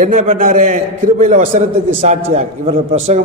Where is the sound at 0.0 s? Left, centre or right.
Right.